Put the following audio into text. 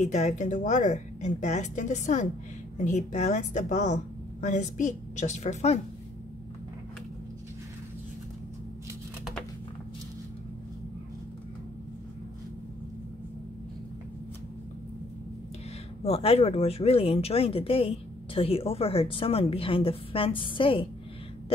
He dived in the water and basked in the sun, and he balanced a ball on his beak just for fun. Well, Edward was really enjoying the day till he overheard someone behind the fence say,